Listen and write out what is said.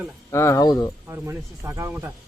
ಹಾ, ಹೌದು. ಅವ್ರ ಮನಸ್ಸು ಸಾಕಾಗ ಮಟ.